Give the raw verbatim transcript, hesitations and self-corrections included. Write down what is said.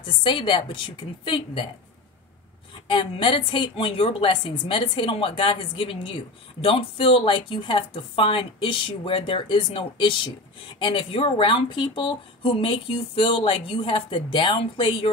To say that, but you can think that. And meditate on your blessings. Meditate on what God has given you. Don't feel like you have to find issue where there is no issue. And if you're around people who make you feel like you have to downplay your